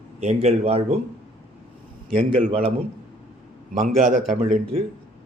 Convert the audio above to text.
எங்கள் வாழ்வும் எங்கள் வளமும் மங்காத தமிழ் என்று.